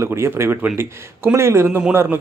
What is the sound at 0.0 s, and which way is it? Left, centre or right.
Speech, right.